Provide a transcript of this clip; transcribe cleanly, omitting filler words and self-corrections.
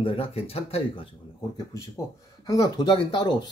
괜찮다 이거죠. 그렇게 보시고 항상 도자기는 따로 없어요.